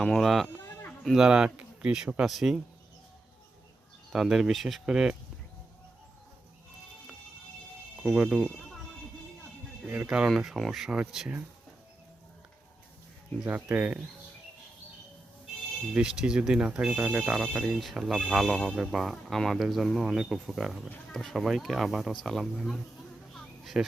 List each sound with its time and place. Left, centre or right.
0.0 s speech: centre
0.6 s livestock: left
1.0 s speech: centre
4.1 s speech: centre
7.9 s speech: centre
9.9 s speech: centre
10.2 s speech: centre
13.4 s speech: right
15.9 s speech: centre
23.3 s a sound: centre